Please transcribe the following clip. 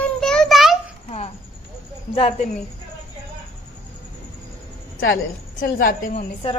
हा, जाते मी. चालेल, चल, जाते मम्मी सर.